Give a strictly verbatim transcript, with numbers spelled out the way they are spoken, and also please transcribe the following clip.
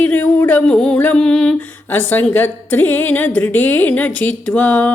ரூடமூலம் அசங்கத்ரேன திருடேன Sidhwa.